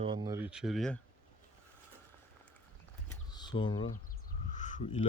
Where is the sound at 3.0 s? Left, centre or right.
Centre.